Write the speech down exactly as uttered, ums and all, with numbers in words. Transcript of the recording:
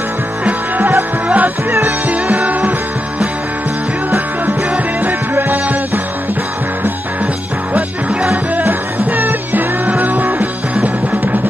Shake it up or I'll shoot you. You look so good in a dress, but the gun doesn't suit you.